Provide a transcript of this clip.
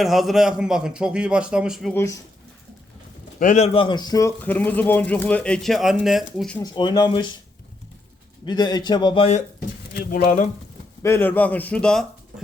Hazıra yakın bakın. Çok iyi başlamış bir kuş. Beyler bakın şu kırmızı boncuklu eke anne uçmuş oynamış. Bir de eke babayı bir bulalım. Beyler bakın şu da.